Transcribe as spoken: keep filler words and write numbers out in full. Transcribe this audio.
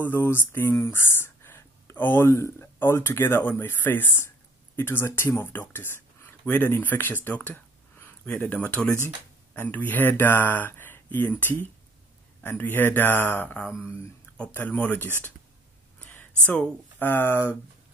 Those things all, all together on my face. It was a team of doctors. We had an infectious doctor, we had a dermatology, and we had a E N T, and we had a um, ophthalmologist. So uh,